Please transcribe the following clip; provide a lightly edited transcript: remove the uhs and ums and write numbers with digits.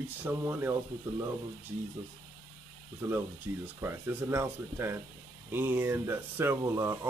Reach someone else with the love of Jesus, with the love of Jesus Christ. It's announcement time, and several are